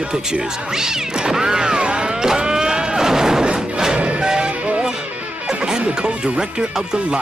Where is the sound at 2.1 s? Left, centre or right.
Centre.